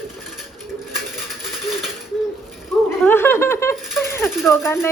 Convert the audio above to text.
दोघांना.